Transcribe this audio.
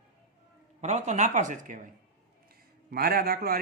બરાબર? તો નાપાસ જ કહેવાય. મારે આ દાખલો આ.